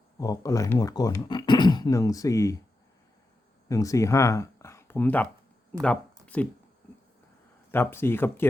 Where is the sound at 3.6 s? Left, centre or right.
Centre.